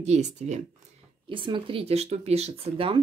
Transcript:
Действие. И смотрите, что пишется, да?